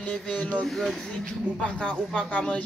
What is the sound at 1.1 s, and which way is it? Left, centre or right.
Speech, centre.